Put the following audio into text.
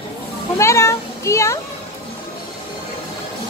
Humaira, Iya.